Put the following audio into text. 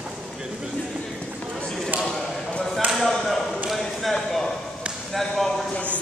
I'm gonna sign y'all a number. We're playing snatch ball. Snatch ball works on your.